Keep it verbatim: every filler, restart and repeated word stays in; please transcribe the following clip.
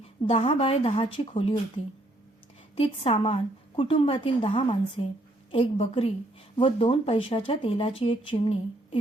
दहा बाय दहाची खोली होती. तीत सामान, कुटुंबातील दहा माणसे, एक बकरी व दोन पैशाच्या तेलाची एक चिमणी.